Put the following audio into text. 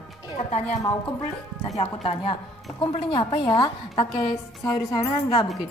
Katanya mau komplit, jadi aku tanya, komplitnya apa ya? Pakai sayur-sayuran nggak begitu?